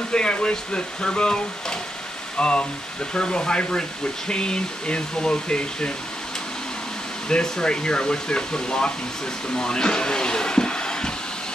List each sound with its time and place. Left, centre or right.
0.1 s speech: left
7.2 s speech: centre